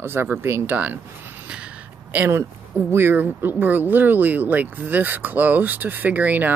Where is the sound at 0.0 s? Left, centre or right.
Right.